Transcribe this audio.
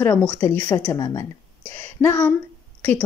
مختلفة تماما. نعم.